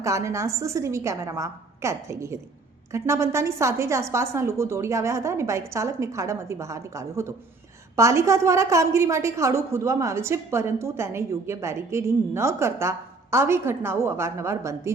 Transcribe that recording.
કાનના CCTV કેમેરામાં કેદ થઈ ગઈ હતી. ઘટના બનતાની સાથે જ આસપાસના લોકો દોડી આવ્યા હતા અને બાઇક ચાલકને ખાડામાંથી બહાર નીકાળ્યો હતો. પાલિકા દ્વારા કામગીરી માટે ખાડો ખોદવામાં આવે છે, પરંતુ તેને યોગ્ય બેરિકેડિંગ ન કરતા આવી ઘટનાઓ અવારનવાર બનતી.